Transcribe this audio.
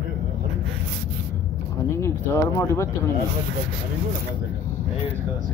خننگک، تارمہ ٹی بت خننگک۔